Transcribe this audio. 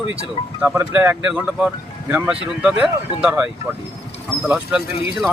ছিল। তারপরে প্রায় 1-1.5 ঘন্টা পর গ্রামবাসীর উদ্যোগে উদ্ধার হয় বডি। আমতলা হসপিটাল থেকে নিয়ে গেছিলাম।